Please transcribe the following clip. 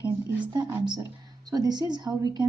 Is the answer. So this is how we can.